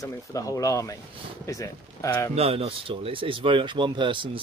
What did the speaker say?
Something for the whole army, is it? No, not at all. It's very much one person's.